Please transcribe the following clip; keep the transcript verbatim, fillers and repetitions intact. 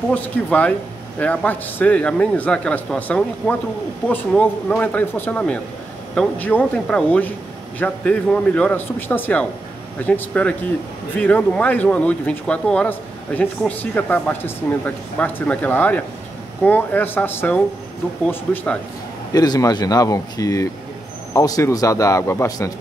Poço que vai é, abastecer, amenizar aquela situação enquanto o poço novo não entrar em funcionamento. Então, de ontem para hoje, já teve uma melhora substancial. A gente espera que, virando mais uma noite, vinte e quatro horas, a gente consiga estar abastecendo, abastecendo aquela área com essa ação do poço do estádio. Eles imaginavam que, ao ser usada a água bastante